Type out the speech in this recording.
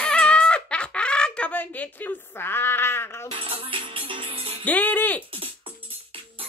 Come and get you some. Get it.